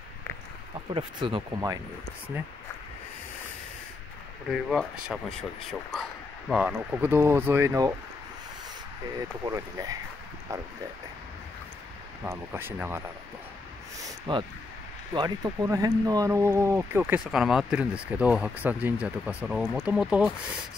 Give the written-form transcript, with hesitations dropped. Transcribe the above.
あ、これは普通の狛犬ですね。これは社務所でしょうか。まあ、国道沿いの、ところにね、あるんで、まあ、昔ながらのと。まあ、割とこの辺の今日今朝から回ってるんですけど、白山神社とか、もともと